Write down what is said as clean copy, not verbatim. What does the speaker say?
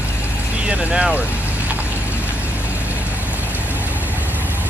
See you in an hour.